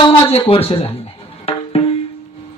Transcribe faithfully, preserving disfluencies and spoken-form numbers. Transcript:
जाऊन आज एक वर्ष झालेलं आहे.